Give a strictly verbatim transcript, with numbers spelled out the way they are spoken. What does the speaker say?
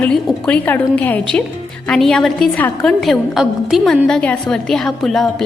उकळी काढून घ्यायची आणि यावरती झाकण ठेवून अगदी मंद गॅसवरती हा पुलाव आपल्याला.